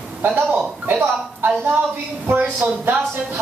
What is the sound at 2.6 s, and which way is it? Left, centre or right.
Speech, right.